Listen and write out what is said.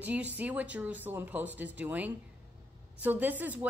Do you see what Jerusalem Post is doing? So this is what